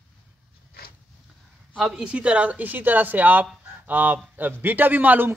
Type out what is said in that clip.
अब इसी तरह से आप बीटा भी मालूम।